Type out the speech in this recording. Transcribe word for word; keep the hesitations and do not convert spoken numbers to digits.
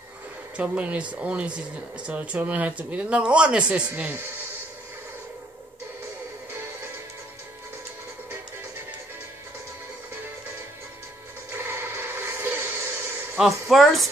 Chobin is the only assistant, so Chobin has to be the number one assistant. A first.